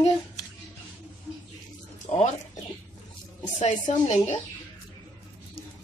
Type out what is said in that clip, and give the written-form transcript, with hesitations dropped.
और इस साइज से हम लेंगे।